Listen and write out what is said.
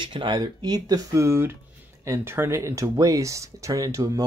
Can either eat the food and turn it into waste, turn it into